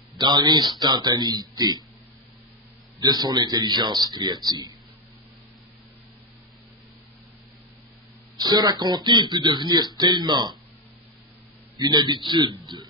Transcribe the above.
Dans l'instantanéité de son intelligence créative. Se raconter peut devenir tellement une habitude.